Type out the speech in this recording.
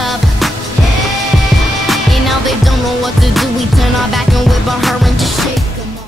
Up. And now they don't know what to do. We turn our back and whip on her and just shake 'em off.